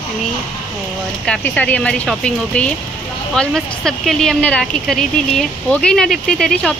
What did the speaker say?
नहीं, और काफ़ी सारी हमारी शॉपिंग हो गई है। ऑलमोस्ट सबके लिए हमने राखी खरीद ही ली है। हो गई ना दीप्ति तेरी शॉपिंग?